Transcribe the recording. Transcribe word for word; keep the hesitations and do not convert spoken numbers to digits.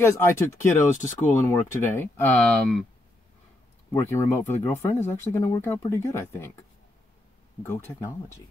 Because I took the kiddos to school and work today, um, working remote for the girlfriend is actually gonna work out pretty good, I think. Go technology.